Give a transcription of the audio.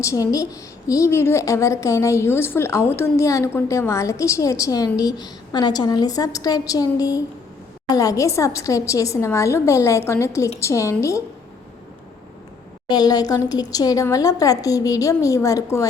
చేయండి. ఈ వీడియో ఎవరికైనా యూస్ఫుల్ అవుతుంది అనుకుంటే వాళ్ళకి షేర్ చేయండి. మన ఛానల్ని సబ్స్క్రైబ్ చేయండి. అలాగే సబ్స్క్రైబ్ చేసిన వాళ్ళు బెల్ ఐకాన్ని క్లిక్ చేయండి. Bell icon click చేయడం వల్ల ప్రతి వీడియో మీ వరకు.